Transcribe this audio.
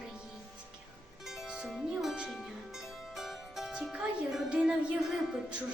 Українських сумні оченята. Тікає родина в Єгипет чужий.